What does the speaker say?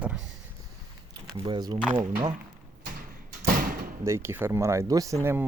Безумовно. Деякі фермера й досі ним.